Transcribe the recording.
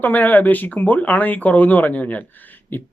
അപേക്ഷിക്കുമ്പോൾ ആണ് ഈ കുറവെന്ന് പറഞ്ഞു കഴിഞ്ഞാൽ.